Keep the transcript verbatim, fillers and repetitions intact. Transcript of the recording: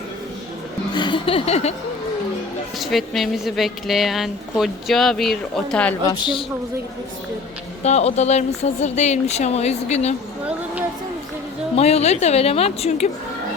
Keşfetmemizi bekleyen koca bir otel var. Açım, havuza gitmek istiyorum. Daha odalarımız hazır değilmiş ama üzgünüm. Mayoları versen bize bize. Mayoları da veremem çünkü.